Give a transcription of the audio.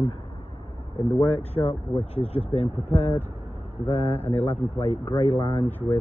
In the workshop, which is just being prepared there, an 11 plate grey lounge with